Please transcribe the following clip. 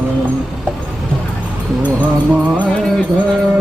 तो हा मार्ग.